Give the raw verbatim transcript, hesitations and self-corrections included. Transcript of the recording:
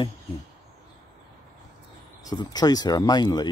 So the trees here are mainly